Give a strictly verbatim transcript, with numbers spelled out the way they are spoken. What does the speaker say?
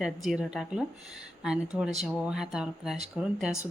त्यात जिरं टाकलं आणि थोड्याशा ओवा हातावर क्रॅश करून त्यासुद्धा.